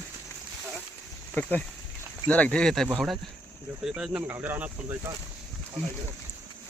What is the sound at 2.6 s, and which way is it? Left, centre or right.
Speech, centre.